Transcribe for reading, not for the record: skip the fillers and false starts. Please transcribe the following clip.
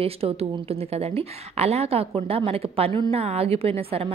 Waste అవుతూ ఉంటుంది కదండి. అలా కాకుండా మనకి పనున్న ఆగిపోయినా సరే.